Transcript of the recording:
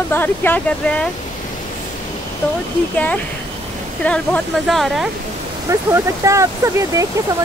बाहर क्या कर रहे हैं। तो ठीक है, फिलहाल बहुत मज़ा आ रहा है। बस हो सकता है आप सब ये देख के समझ।